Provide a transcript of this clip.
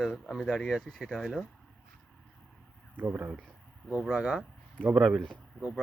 আমি দাঁড়িয়ে আছি সেটা হলো গোবরাবিল। গোবরাগা। গোবরাবিল। গোবরা।